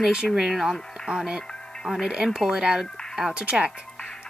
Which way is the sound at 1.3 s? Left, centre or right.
Centre.